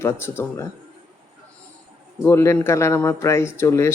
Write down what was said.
পাচ্ছ তোমরা। Golden colour আমার প্রায় চলে।